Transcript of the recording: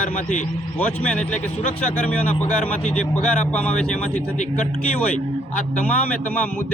પગારમાંથી, watchman એટલે કે સુરક્ષા કર્મીઓના પગારમાંથી જે પગાર આપવામાં આવે છે એમાંથી થતી કટકી હોય, આ તમામે તમામ મુદ્દે.